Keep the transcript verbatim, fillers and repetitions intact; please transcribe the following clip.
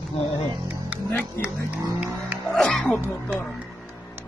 Neki, neki od motora.